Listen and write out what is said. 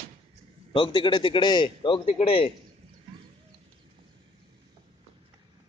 ठोक तिकडे तिकडे, ठोक तिकडे.